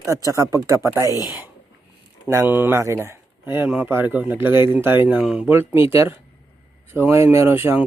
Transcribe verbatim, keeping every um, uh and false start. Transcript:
At saka pagkapatay ng makina. Ayan mga pare ko, naglagay din tayo ng voltmeter. So ngayon meron siyang